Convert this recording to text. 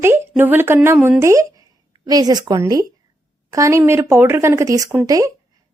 నువ్వుల కన్నా ముందే వేసేసుకోండి. కానీ మీరు పౌడర్ కనుక తీసుకుంటే